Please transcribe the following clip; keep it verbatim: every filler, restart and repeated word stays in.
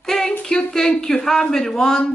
Thank you, thank you. How many? One,